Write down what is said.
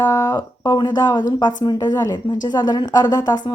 9:45 वाजून 5 मिनटं झालेत, म्हणजे साधारण अर्धा तास.